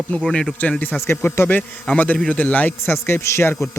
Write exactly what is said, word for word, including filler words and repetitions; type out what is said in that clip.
স্বপ্নপূরণ YouTube চ্যানেলটি subscribe করতে হবে, আমাদের ভিডিওতে like, subscribe, share করতে।